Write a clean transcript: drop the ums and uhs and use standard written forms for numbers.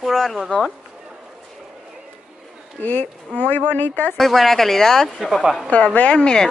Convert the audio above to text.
Puro algodón. Y muy bonitas, muy buena calidad. Sí, papá. Pero vean, miren.